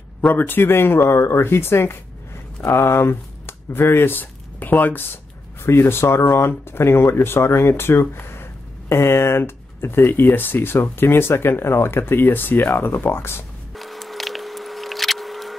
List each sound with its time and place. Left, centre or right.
0.3 s speech: left
2.6 s speech: left
5.7 s speech: left
13.7 s a sound: centre